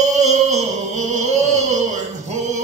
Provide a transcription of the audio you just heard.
And